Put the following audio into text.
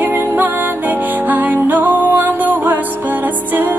My name. I know I'm the worst, but I still.